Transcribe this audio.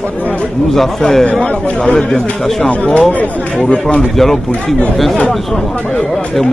nous a fait la lettre d'invitation encore pour reprendre le dialogue politique le 27 de ce mois. Et